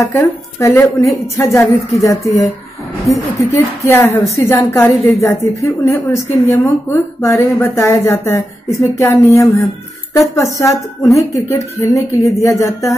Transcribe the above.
कर पहले उन्हें इच्छा जागृत की जाती है कि क्रिकेट क्या है, उसकी जानकारी दी जाती है। फिर उन्हें उसके नियमों के बारे में बताया जाता है, इसमें क्या नियम है। तत्पश्चात उन्हें क्रिकेट खेलने के लिए दिया जाता है।